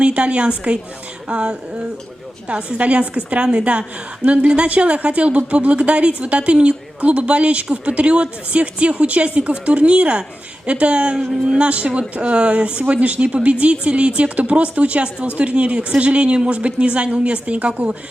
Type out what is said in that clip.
Итальянской, да, с итальянской стороны, да. Но для начала я хотела бы поблагодарить вот от имени клуба болельщиков «Патриот» всех тех участников турнира. Это наши вот сегодняшние победители и те, кто просто участвовал в турнире, к сожалению, может быть, не занял места никакого.